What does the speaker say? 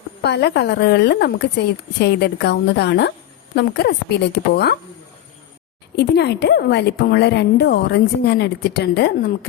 പല കളറുകളിൽ നമുക്ക് ചെയ്തെടുക്കാവുന്നതാണ്. നമുക്ക് റെസിപ്പിയിലേക്ക് പോകാം. ഇതിനായിട്ട് വലിപ്പമുള്ള 2 ഓറഞ്ച് ഞാൻ എടുത്തിട്ടുണ്ട്. നമുക്ക്